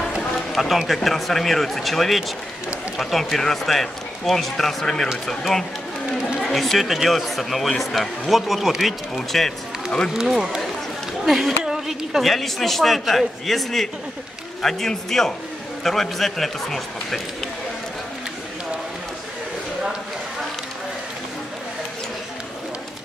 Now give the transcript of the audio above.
О том, как трансформируется человечек, потом перерастает, он же трансформируется в дом. И все это делается с одного листа. Вот-вот-вот, видите, получается. А вы... Ну, я лично считаю так, если один сделал, второй обязательно это сможет повторить.